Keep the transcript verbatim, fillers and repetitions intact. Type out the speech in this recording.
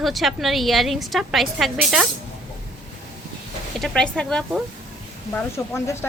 হচ্ছে আপনার ইয়াররিংসটা, প্রাইস থাকবে এটা এটা প্রাইস থাকবে আপু বারোশো পঞ্চাশ।